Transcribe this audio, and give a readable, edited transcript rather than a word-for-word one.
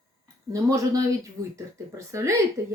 Не можу навіть витерти. Представляєте?